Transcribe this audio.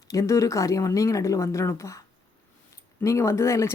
எந்த ஒரு காரியமும் நீங்கள் நடுவில் வந்துடணும்ப்பா. நீங்கள் வந்து தான் எல்லாம்.